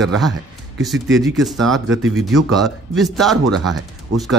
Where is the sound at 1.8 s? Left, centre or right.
Right.